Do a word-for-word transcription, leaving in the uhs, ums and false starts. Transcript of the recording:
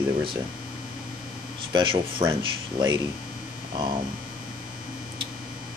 There was a special French lady. Um,